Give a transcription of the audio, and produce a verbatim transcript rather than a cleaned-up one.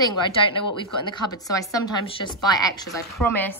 Thing where I don't know what we've got in the cupboard, so I sometimes just buy extras. I promise.